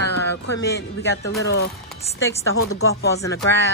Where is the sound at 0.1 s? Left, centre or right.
Left.